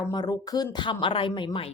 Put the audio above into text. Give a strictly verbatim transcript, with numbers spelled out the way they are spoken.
มารุกขึ้นทำอะไรใหม่